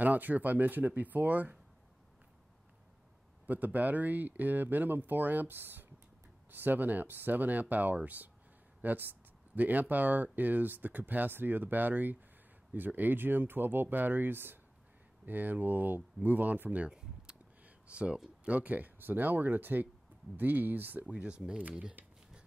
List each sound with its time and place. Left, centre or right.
0.0 s speech: right
3.4 s speech: right
17.6 s a sound: right
18.4 s speech: right
21.2 s speech: right